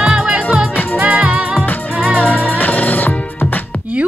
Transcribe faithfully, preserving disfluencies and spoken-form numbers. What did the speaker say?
Always will be mine. You.